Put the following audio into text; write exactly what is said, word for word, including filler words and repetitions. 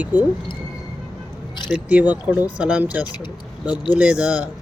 నీకు ప్రతి ఒక్కడు సలాం చేస్తాడు. డబ్బు లేదా?